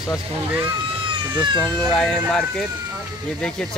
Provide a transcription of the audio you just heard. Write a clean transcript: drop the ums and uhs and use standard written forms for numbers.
स्वस्थ होंगे। तो दोस्तों हम लोग आए हैं मार्केट। ये देखिए।